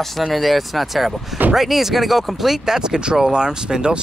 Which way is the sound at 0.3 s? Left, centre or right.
Centre.